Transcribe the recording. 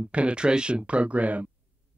Penetration Program.